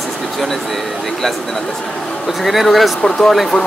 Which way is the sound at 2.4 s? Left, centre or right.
Centre.